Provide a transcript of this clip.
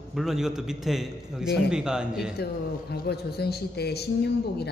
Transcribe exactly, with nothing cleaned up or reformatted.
물론 이것도 밑에 여기 네. 선비가 이제 또 과거 조선시대 신윤복이라는.